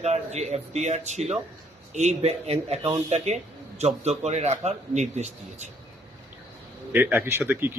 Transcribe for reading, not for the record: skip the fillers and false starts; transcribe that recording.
যে এফডিআর ছিল, এই অ্যাকাউন্টটাকে জব্দ করে রাখার নির্দেশ দিয়েছে। একই সাথে কি কি?